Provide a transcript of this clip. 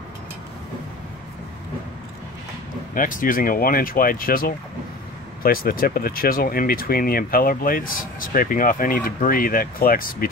Next, using a 1-inch wide chisel, place the tip of the chisel in between the impeller blades, scraping off any debris that collects